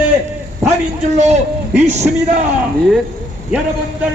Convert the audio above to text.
밤인 줄로 믿습니다. 네. 여러분들.